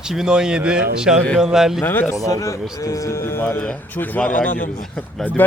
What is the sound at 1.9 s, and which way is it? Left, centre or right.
Speech, left.